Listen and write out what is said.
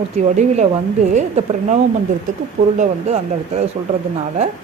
வடிவில் வந்து இந்த பிரணவ மந்திரத்துக்கு பொருளை வந்து அந்த இடத்துல சொல்கிறதுனால.